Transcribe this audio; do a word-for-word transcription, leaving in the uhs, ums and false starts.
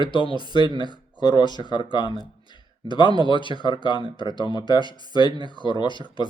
При тому сильних, хороших аркани. Два молодших аркани, при тому теж сильних, хороших, позитивних.